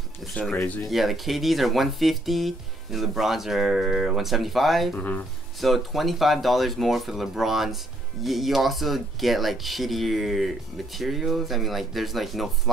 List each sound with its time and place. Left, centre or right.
0.3 s speech: centre
0.8 s speech: centre
4.9 s speech: centre
5.6 s speech: centre